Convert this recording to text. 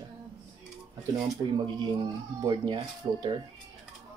Ito naman po yung magiging board niya, floater.